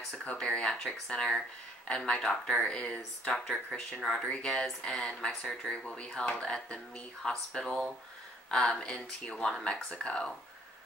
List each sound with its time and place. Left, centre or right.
0.1 s speech: centre